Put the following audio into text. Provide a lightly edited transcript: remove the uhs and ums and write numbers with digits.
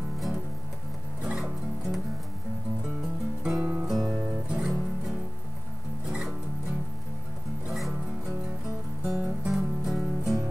(no speech)